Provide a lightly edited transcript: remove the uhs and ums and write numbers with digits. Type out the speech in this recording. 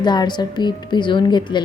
जाडसर पीठ भिजवून घेतलेलं.